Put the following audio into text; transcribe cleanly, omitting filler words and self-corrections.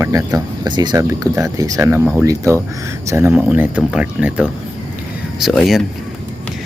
Part na to. Kasi sabi ko dati, sana mahuli to, sana mauna itong part na to. So ayan.